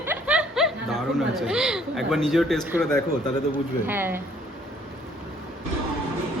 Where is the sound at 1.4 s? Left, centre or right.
Centre.